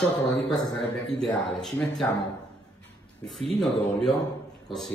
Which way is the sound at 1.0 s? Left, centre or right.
Centre.